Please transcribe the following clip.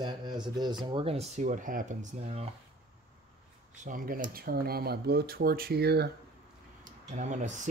That as it is, and we're going to see what happens now. So I'm going to turn on my blowtorch here, and I'm going to